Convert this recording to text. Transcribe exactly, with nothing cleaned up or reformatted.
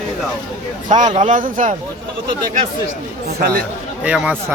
Sir ভালো আছেন sir? Sir, এই আমার স্যার।